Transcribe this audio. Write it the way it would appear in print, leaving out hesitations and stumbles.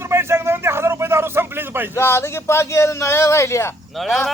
रुपये सांगणार ते 1000 रुपये दारू संपलीच पाहिजे. झालं की पाक गेलं, नळ्या राहिल्या. नळ्या.